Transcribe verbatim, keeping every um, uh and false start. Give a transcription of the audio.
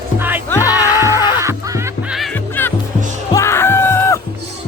Ay! Ah! Wow!